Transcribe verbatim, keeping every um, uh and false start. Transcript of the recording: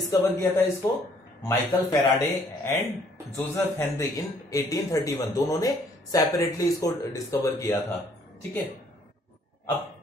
Discover किया था इसको? Michael Faraday and Joseph Henry in eighteen thirty one, दोनों ने सेपरेटली इसको डिस्कवर किया था, ठीक है। अब।